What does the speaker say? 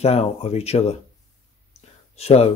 Out of each other. So.